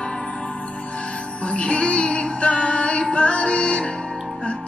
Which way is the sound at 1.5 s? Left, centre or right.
Left.